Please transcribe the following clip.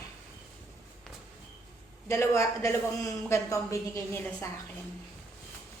Dalawang ganito ang binigay nila sa akin.